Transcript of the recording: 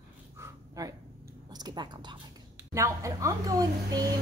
All right, let's get back on topic. Now, an ongoing theme